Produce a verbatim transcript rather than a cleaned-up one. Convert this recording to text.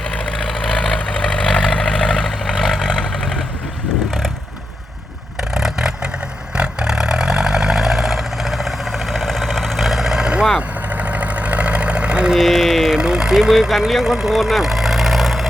ว่า ไอ้ดูฝีมือการเลี้ยง control นะ